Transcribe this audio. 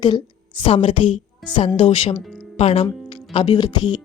സമൃദ്ധി, സന്തോഷം, പണം, അഭിവൃദ്ധി.